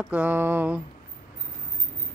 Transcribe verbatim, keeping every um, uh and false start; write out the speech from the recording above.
Welcome.